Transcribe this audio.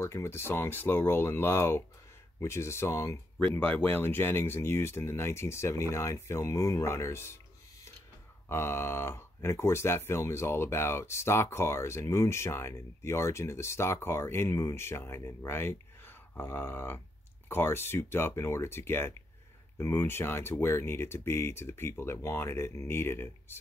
Working with the song Slow Rollin' Low, which is a song written by Waylon Jennings and used in the 1979 film Moonrunners. And of course, that film is all about stock cars and moonshine and the origin of the stock car in moonshine, and right? Cars souped up in order to get the moonshine to where it needed to be to the people that wanted it and needed it.